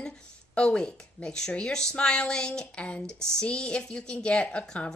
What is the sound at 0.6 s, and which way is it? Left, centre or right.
Speech, centre.